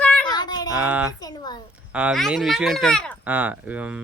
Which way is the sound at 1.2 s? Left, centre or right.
Centre.